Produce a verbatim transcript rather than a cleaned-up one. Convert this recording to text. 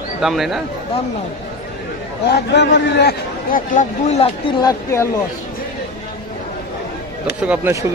দাম নেই না? দাম নাই। এক ব্যাপারীর এক এক লাখ, দুই লাখ, তিন লাখ টাকা লস। দর্শক, আপনার।